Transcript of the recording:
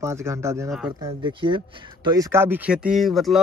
5 घंटा देना पड़ता है। देखिए तो इसका भी खेती।